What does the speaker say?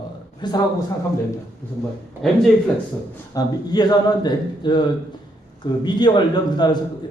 회사라고 생각하면 됩니다. 그래서 뭐 MJ 플렉스, 이 회사는 그 미디어 관련 우리나라에서.